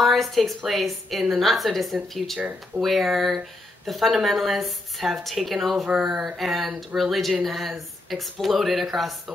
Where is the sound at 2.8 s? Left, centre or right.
Centre.